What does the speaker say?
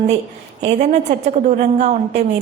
ఏదైనా చర్చకు దూరంగా ఉంటే.